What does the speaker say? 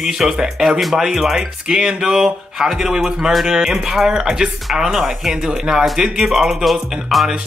Shows that everybody likes. Scandal, How to Get Away with Murder, Empire. I don't know, I can't do it. Now, I did give all of those an honest